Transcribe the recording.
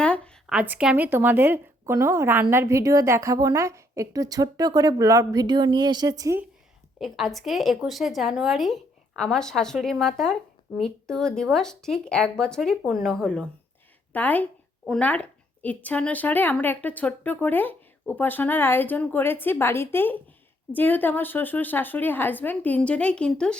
আজকে আমি তোমাদের কোনো রান্নার ভিডিও দেখাবো না, একটু ছোট্ট করে ব্লগ ভিডিও নিয়ে এসেছি। আজকে 21শে জানুয়ারি আমার শাশুড়ি মাতার মৃত্যু দিবস ঠিক এক বছরই পূর্ণ হলো। তাই ওনার ইচ্ছানুসারে আমরা একটা ছোট্ট করে উপাসনার আয়োজন করেছি বাড়িতেই। যেহেতু আমার শ্বশুর শাশুড়ি হাজব্যান্ড তিনজনেই কিন্তু।